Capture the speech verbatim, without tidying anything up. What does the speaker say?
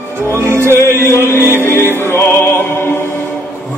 Con te io li vivrò.